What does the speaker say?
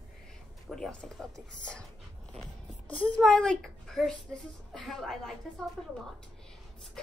What do y'all think about these? This is my like purse. This is, I like this outfit a lot. It's